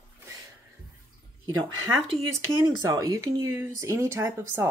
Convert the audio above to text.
You don't have to use canning salt. You can use any type of salt.